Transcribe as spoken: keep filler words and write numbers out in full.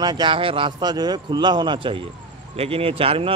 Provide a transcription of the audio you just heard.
क्या है, रास्ता जो है खुला होना चाहिए, लेकिन ये चार मीनार।